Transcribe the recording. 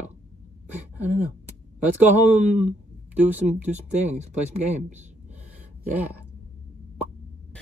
I don't know. Let's go home, do some things, play some games. Yeah.